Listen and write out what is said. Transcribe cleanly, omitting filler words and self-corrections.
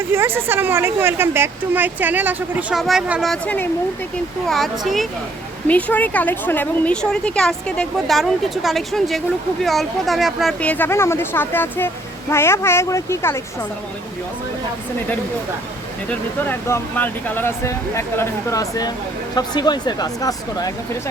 Viewers, আসসালামু আলাইকুম, welcome back to my channel. আশা করি সবাই ভালো আছেন। এই মুহূর্তে কিন্তু আছি মিশরি কালেকশন এবং মিশরি থেকে আজকে দেখব দারুণ কিছু কালেকশন, যেগুলো খুবই অল্প দামে আপনারা পেয়ে যাবেন। আমাদের সাথে আছে ভাইয়া। ভাইয়াগুলো কি কালেকশন? আসসালামু আলাইকুম ভিউয়ার্স, এগুলো থাকতেছেন এটার ভিতর একদম মাল্টি কালার আছে, এক কালারের ভিতর আছে, সব সিকোয়েন্সের কাজ কাজ করা, একদম ফ্রেশ।